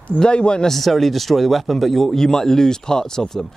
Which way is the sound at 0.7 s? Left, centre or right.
Centre.